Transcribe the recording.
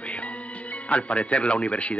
Veo. Al parecer la universidad.